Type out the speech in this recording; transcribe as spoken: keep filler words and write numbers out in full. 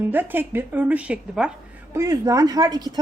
Tek bir örülüş şekli var. Bu yüzden her iki